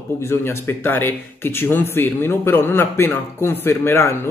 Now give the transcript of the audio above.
Bisogna aspettare che ci confermino, però non appena confermeranno.